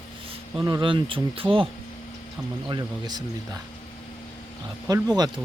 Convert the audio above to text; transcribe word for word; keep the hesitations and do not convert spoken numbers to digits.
오늘은 중투호 한번 올려보겠습니다. 아, 벌브가 두